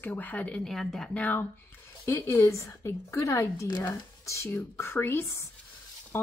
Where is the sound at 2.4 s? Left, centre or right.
Left.